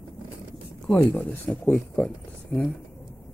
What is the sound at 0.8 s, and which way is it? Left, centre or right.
Speech, centre.